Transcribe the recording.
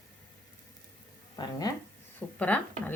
பாருங்கள், சூப்பராக.